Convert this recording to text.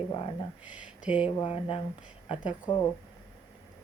devānaṃ devānaṃ. Atha kho.